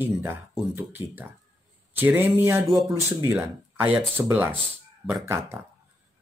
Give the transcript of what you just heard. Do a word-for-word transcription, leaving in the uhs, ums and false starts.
Indah untuk kita. Yeremia dua puluh sembilan ayat sebelas berkata,